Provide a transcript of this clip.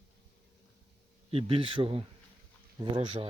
і більшого врожаю.